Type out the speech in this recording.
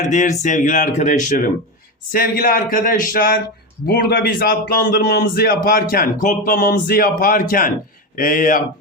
Sevgili arkadaşlarım. Sevgili arkadaşlar, burada biz adlandırmamızı yaparken, kodlamamızı yaparken